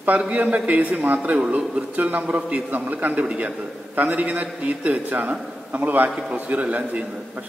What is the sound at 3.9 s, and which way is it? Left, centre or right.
A man's voice, right.